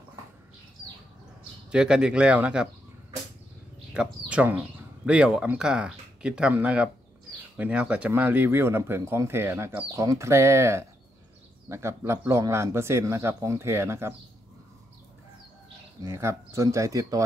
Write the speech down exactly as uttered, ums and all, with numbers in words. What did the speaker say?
เจอกันอีกแล้วนะครับ กับช่องเรียวอำค่าคิดทำนะครับ วันนี้เราก็จะมารีวิวน้ำผึ้งของแท้นะครับ ของแท้ นะครับรับรองล้านเปอร์เซ็นต์นะครับของแท้นะครับ นี่ครับสนใจติดต่อ